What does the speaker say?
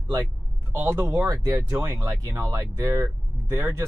Like all the work they're doing, like, you know, like they're just